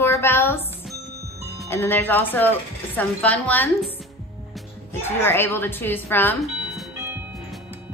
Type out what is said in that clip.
Doorbells. And then there's also some fun ones that you are able to choose from.